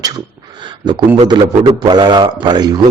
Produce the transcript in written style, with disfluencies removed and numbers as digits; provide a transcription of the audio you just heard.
வச்சிடும். இந்த கும்பத்தில் போட்டு பல பல யுகம்.